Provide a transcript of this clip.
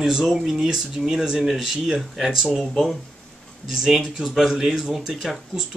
O ministro de Minas e Energia, Edison Lobão, dizendo que os brasileiros vão ter que acostumar.